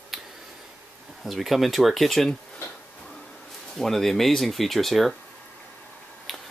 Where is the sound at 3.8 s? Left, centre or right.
Centre.